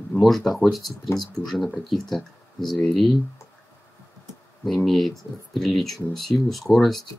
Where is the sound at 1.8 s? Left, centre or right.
Centre.